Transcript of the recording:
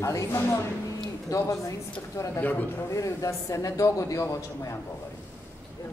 Ali imamo li mi dovoljno inspektora da kontroliraju da se ne dogodi ovo o čemu ja govorim?